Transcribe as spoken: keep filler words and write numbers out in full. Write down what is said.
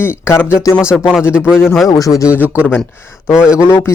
Carp জাতীয় মাছের পোনা যদি প্রয়োজন হয়, অবশ্যই যোগাযোগ করবেন। তো এগুলো।